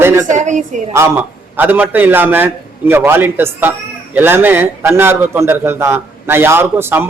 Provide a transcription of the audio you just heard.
சேவையும் செய்யறாங்க. ஆமா, அது மட்டும் இல்லாம இங்க வாலண்டியர்ஸ் தான் எல்லாமே, தன்னார்வ தொண்டர்கள் தான். நான் யாருக்கும் சம்பளம்.